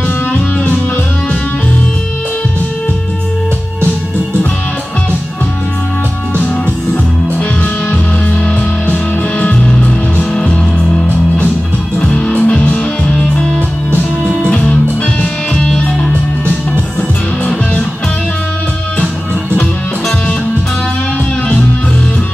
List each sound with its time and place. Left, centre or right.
8.9 s music: left